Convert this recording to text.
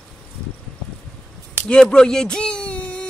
Yeah, bro, yeah, G.